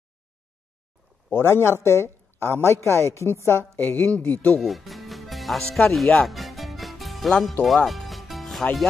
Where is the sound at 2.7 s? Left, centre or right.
Left.